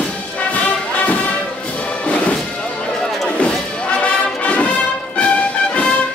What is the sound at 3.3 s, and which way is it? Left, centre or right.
Music, left.